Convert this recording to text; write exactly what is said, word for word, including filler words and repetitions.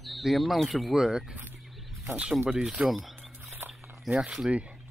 The amount of work that somebody's done. They actually